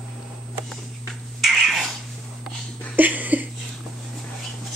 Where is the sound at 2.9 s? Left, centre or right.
Right.